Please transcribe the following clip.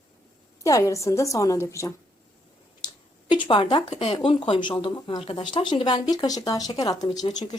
Diğer yarısını da sonra dökeceğim. 3 bardak un koymuş oldum arkadaşlar. Şimdi ben bir kaşık daha şeker attım içine. Çünkü